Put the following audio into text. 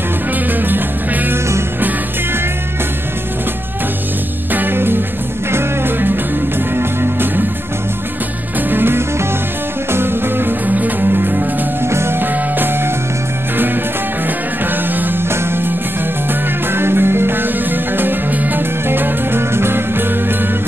(no speech)